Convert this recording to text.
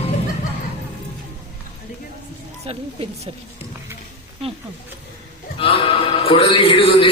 ಸ್ವಲ್ಪ ಸರಿ. ಹ್ಞೂ ಹ್ಞೂ. ಕೊಡಲಿ ಹಿಡಿದು.